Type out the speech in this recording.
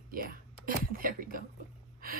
Yeah, there we go.